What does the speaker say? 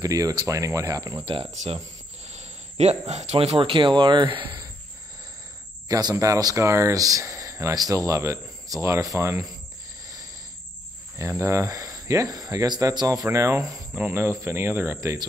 Video explaining what happened with that. So yeah, 24 KLR, got some battle scars, and I still love it. It's a lot of fun. And yeah, I guess that's all for now. I don't know if any other updates.